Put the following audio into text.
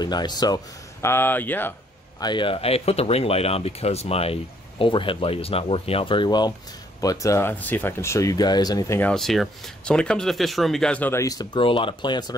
Nice. So, yeah, I put the ring light on because my overhead light is not working out very well. But let's see if I can show you guys anything else here. So when it comes to the fish room, you guys know that I used to grow a lot of plants.